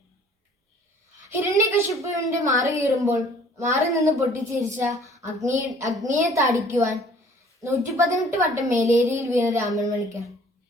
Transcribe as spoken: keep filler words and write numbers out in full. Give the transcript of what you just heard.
ഹിരണ്യകശിപുവിന്റെ മാറ് കീറുമ്പോൾ മാറി നിന്ന് പൊട്ടിച്ചിരിച്ച അഗ്നി അഗ്നിയെ താടിക്കുവാൻ നൂറ്റി പതിനെട്ട് വട്ടം മേലേരിയിൽ വീണ രാമൻ പണിക്കർ.